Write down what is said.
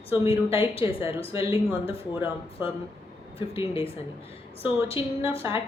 So మీరు type చేశారు "swelling on the forearm for 15 days" అని. సో చిన్న ఫ్యాట్.